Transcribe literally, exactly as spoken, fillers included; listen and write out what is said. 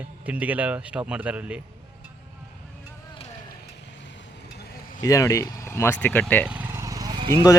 ತಿಂಡಿಗೆಲ್ಲ stop ಮಾಡ್ತಾರೆ ಅಲ್ಲಿ. ಇದೆ ನೋಡಿ ಮಾಸ್ತಿಕಟ್ಟೆ. ಹಿಂಗೋದ್ರೆ.